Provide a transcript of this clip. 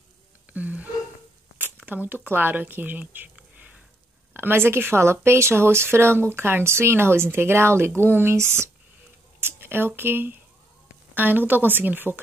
Tá muito claro aqui, gente. Mas aqui fala peixe, arroz, frango, carne suína, arroz integral, legumes. É o que... Ai, não tô conseguindo focar.